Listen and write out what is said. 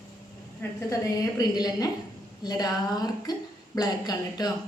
അടുത്തത് അതേ പ്രിൻറ്റിൽ തന്നെ നല്ല ഡാർക്ക് ബ്ലാക്കാണ് കേട്ടോ.